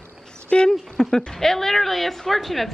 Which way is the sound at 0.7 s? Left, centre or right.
Centre.